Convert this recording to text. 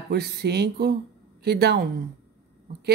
Por 5, que dá 1, ok?